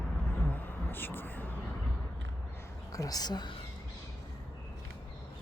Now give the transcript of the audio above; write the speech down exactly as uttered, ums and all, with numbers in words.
Лавочки. Краса.